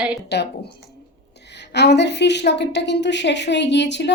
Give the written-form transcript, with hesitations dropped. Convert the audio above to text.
আপু, আমাদের ফিশ লকেটটা কিন্তু শেষ হয়ে গিয়েছিল।